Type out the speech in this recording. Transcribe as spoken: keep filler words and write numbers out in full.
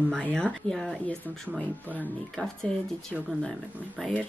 Maja. Ja jestem przy mojej porannej kawce, dzieci oglądają jakąś bajeczkę.